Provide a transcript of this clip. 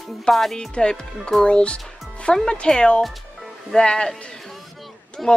body type girls from Mattel that, well,